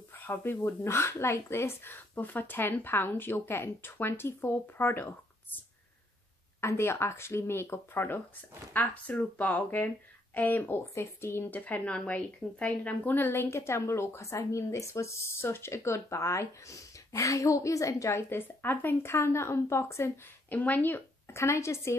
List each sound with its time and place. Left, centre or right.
0.1 s speech: left
6.6 s speech: left
8.7 s speech: centre; by 20.1 s left
20.4 s speech: left